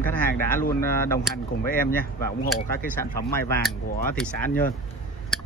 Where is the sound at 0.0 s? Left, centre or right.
Centre.